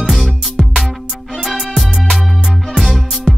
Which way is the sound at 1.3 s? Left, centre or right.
Centre.